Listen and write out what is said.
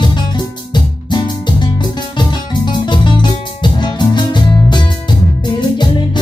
Pero ya lo